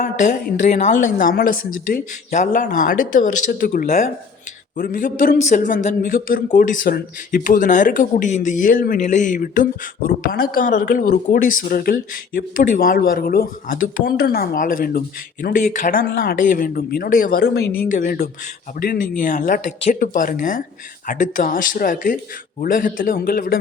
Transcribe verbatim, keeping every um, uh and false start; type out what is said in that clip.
அல்லாட்ட இன்றைய நாளில் இந்த அமலை செஞ்சுட்டு, யா அல்லாஹ் நான் அடுத்த வருஷத்துக்குள்ள ஒரு மிக பெரும் செல்வந்தன், மிக பெரும் கோடீஸ்வரன், இப்போது நான் இருக்கக்கூடிய இந்த ஏழ்மை நிலையை விட்டும் ஒரு பணக்காரர்கள், ஒரு கோடீஸ்வரர்கள் எப்படி வாழ்வார்களோ அது போன்று நான் வாழ வேண்டும், என்னுடைய கடன்லாம் அடைய வேண்டும், என்னுடைய வறுமை நீங்க வேண்டும் அப்படின்னு நீங்கள் அல்லாட்ட கேட்டு பாருங்கள். அடுத்த ஆஷுராக்கு உலகத்தில் உங்களை விட.